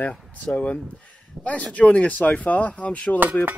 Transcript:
Now. So thanks for joining us so far. I'm sure there'll be a